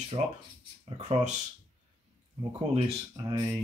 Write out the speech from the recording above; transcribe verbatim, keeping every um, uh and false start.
Drop across, and we'll call this a